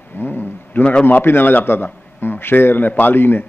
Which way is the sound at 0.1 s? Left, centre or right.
Left.